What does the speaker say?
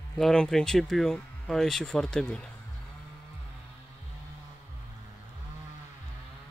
Dar în principiu a ieșit foarte bine.